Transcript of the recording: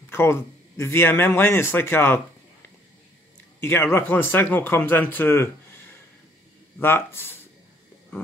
Called the VMM line. It's like you get a rippling signal comes into that.